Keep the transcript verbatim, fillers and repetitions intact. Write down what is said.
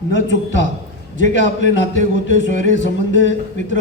न चुकता जे काय आपले नाते गोते, सोयरे, संबंध, मित्र.